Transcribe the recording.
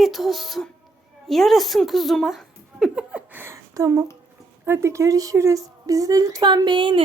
Afiyet olsun. Yarasın kuzuma. Tamam. Hadi görüşürüz. Bizi de lütfen beğenin.